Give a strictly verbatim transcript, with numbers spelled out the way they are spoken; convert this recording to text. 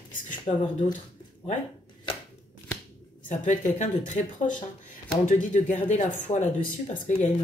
Qu'est-ce que je peux avoir d'autre? Ouais. Ça peut être quelqu'un de très proche. Hein. Alors, on te dit de garder la foi là-dessus parce qu'il y a une